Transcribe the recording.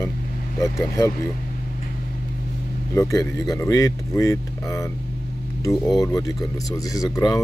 That can help you locate it. You can read, read, and do all what you can do. So this is a ground.